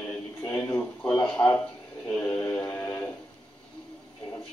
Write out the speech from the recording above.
נקראנו כל אחת, איך אפשר?